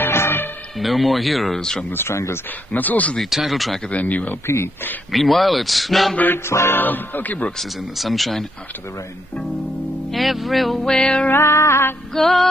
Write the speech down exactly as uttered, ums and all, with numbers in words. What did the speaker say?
No More Heroes from the Stranglers. And that's also the title track of their new L P. Meanwhile, it's number twelve. Elkie Brooks is in the sunshine after the rain. Everywhere I go.